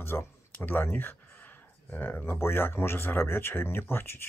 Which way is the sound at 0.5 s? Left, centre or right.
Left.